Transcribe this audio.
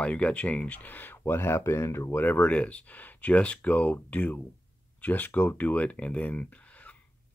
Why you got changed, what happened, or whatever it is. Just go do. Just go do it, and then